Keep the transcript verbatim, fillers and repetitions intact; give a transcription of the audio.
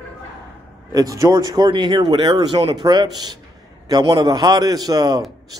It's George Courtney here with Arizona Preps. Got one of the hottest uh,